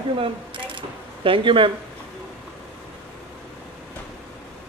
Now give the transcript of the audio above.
You ma'am. Thank you ma'am.